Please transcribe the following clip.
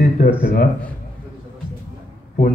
7h30.